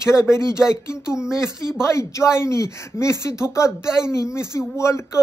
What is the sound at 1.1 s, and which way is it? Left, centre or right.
Speech, centre.